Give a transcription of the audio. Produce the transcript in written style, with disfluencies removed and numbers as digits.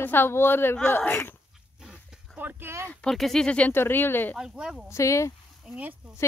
El sabor del huevo. ¿Por qué? Porque sí se siente horrible. ¿Al huevo? Sí. ¿En esto? Sí.